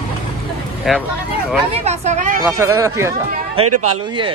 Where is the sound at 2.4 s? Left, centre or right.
Centre.